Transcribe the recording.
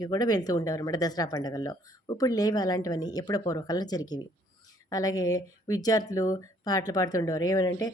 కూడా వెళ్తూ ఉండేవారన్నమాట దసరా పండుగల్లో. ఇప్పుడు లేవు అలాంటివన్నీ, ఎప్పుడో పూర్వకాలంలో జరిగేవి. అలాగే విద్యార్థులు పాటలు పాడుతుండేవారు. ఏమనంటే.